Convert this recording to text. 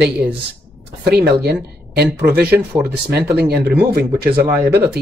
Is 3 million, and provision for dismantling and removing, which is a liability,